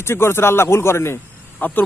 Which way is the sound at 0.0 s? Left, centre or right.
Left.